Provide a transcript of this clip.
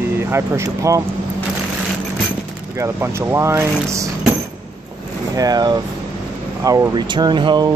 The high pressure pump. We got a bunch of lines. We have our return hose.